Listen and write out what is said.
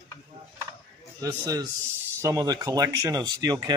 This is some of the collection of steel